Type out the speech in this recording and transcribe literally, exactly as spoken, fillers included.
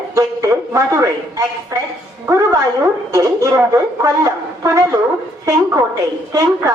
எட்டு மதுரை எக்ஸ்பிரஸ் குருவாயூர் இருந்து கொல்லம், புனலூர், செங்கோட்டை, தென்காசி.